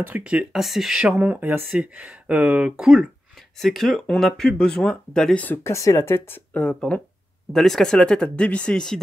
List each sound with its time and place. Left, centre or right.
0.0 s speech: centre
1.2 s speech: right
3.5 s speech: centre
5.6 s speech: left; by 9.0 s centre